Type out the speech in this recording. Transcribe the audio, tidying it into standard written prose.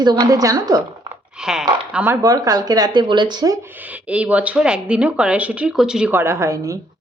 তোমাদের জানো তো? হ্যাঁ, আমার বর কালকে রাতে বলেছে এই বছর একদিনও কড়াইশুঁটির কচুরি করা হয়নি।